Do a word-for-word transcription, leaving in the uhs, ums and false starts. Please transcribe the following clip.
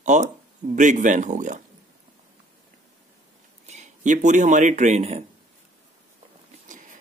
और brake van हो गया। ये पूरी हमारी ट्रेन है।